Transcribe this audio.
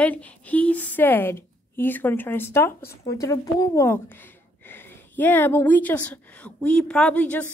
He said he's going to try and stop us from going to the boardwalk. Yeah, but we probably just